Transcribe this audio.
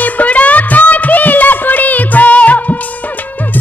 बुढ़ापे की लकड़ी को।